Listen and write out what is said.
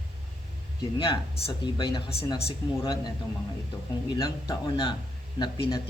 Yun nga, sa tibay na kasi ng sikmura na itong mga ito, kung ilang taon na na.